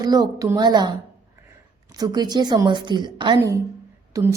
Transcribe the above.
लोक तुम्हाला चुकीचे समजतील आणि तुमची.